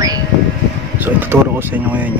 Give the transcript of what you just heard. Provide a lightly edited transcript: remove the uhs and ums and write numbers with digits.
So ituturo ko sa inyo ngayon.